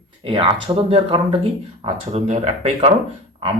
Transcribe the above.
এই আচ্ছাদন দেওয়ার কারণটা কি? আচ্ছাদন দেওয়ার একটাই কারণ,